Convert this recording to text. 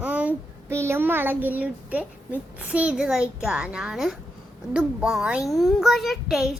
ഉപ്പിലും മുളകിലിട്ട് mix ചെയ്ത് കഴിക്കാനാണ്. ഇത് ഭയങ്കര ടേസ്റ്റ്.